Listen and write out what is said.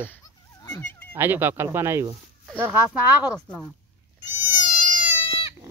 আজ কালকা নাই। তোর খাস না, আ করস না।